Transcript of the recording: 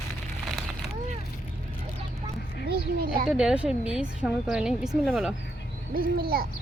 একটা ঢেঁড়সের বীজ সংগ্রহ করে নিই। বিসমিল্লাহ বলো। বিসমিল্লাহ।